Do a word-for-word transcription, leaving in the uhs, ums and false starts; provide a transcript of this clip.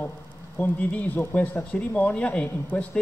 Condiviso questa cerimonia e in queste